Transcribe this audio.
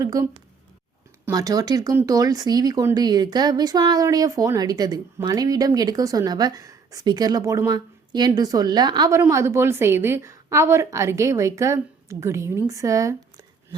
மற்றவற்றிற்கும் தோல் சீவி கொண்டு இருக்க விஸ்வநாதனுடைய ஃபோன் அடித்தது. மனைவியிடம் எடுக்க சொன்னவர் ஸ்பீக்கரில் போடுமா என்று சொல்ல அவரும் அதுபோல் செய்து அவர் அருகே வைக்க, good evening sir.